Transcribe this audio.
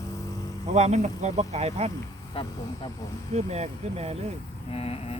เพราะว่ามันค่อยบ่กลายพันธุ์ ครับผมครับผม คือแม่ก็คือแม่เลย อืมอืม